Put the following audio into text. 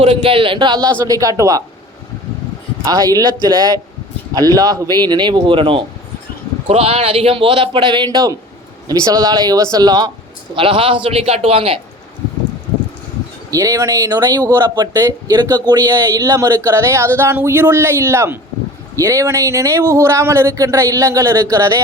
கூறுங்கள் என்று அல்லாஹ் சொல்லி காட்டுவான். ஆக இல்லத்தில் அல்லாஹுவை நினைவு கூறணும். குர்ஆன் அதிகம் ஓதப்பட வேண்டும். நபி ஸல்லல்லாஹு அலைஹி வஸல்லம் அழகாக சொல்லி காட்டுவாங்க. இறைவனை நினைவு கூறப்பட்டு இருக்கக்கூடிய இல்லம் இருக்கிறதே, அதுதான் உயிருள்ள இல்லம். இறைவனை நினைவு கூறாமல் இருக்கின்ற இல்லங்கள் இருக்கிறதே,